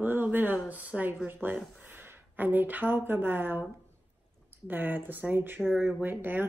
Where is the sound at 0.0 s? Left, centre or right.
Right.